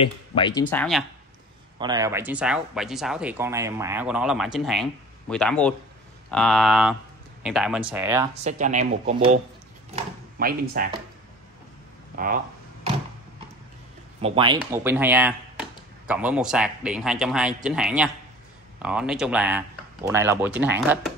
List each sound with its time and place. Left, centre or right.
0.0 s speech: centre
1.8 s speech: centre
8.5 s speech: right
14.2 s speech: centre